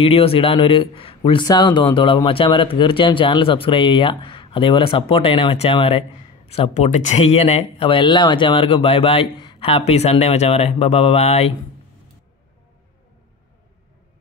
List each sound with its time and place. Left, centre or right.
0.0 s speech: left